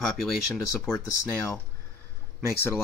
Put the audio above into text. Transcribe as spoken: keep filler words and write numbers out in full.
Population to support the snail makes it a lot.